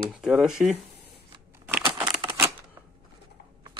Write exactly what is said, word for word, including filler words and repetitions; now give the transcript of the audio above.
Keresi.